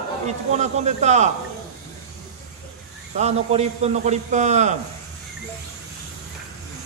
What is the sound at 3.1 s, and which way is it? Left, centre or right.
A man's voice, centre.